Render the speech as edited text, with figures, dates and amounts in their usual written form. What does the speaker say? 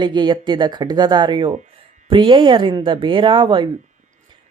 ಎತ್ತಿದ ಖಡ್ಗಧಾರೆಯೋ, ಪ್ರಿಯೆಯರಿಂದ ಬೇರಾವ.